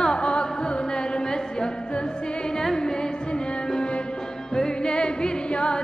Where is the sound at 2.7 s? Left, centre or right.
Left.